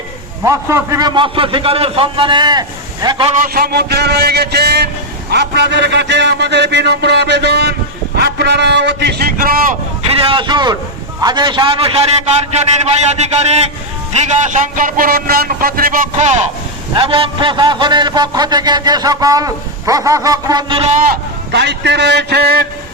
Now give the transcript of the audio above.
মৎস্যজীবী মৎস্য শিকারের সন্ধানে এখনো সমুদ্রে রয়ে গেছেন, আপনাদের কাছে আমাদের বিনম্র আবেদন, আপনারা অতি শীঘ্র ফিরে আসুন। আদেশানুসারে কার্যনির্বাহী আধিকারিক দীঘা শঙ্করপুর উন্নয়ন কর্তৃপক্ষ এবং প্রশাসনের পক্ষ থেকে যে সকল প্রশাসক বন্ধুরা দায়িত্বে রয়েছেন।